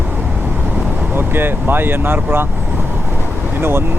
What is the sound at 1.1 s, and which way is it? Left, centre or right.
Speech, right.